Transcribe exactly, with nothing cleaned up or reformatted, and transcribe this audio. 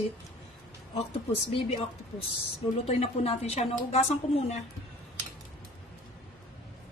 Octopus, baby octopus. Lulutuin na po natin siya. Naugasan ko muna.